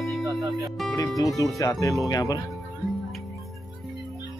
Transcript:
बड़ी दूर दूर से आते हैं लोग यहाँ पर।